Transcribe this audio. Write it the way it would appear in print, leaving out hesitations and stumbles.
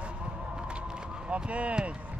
Okay.